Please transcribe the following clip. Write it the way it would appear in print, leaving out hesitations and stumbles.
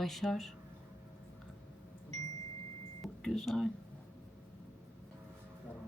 Arkadaşlar. Çok güzel.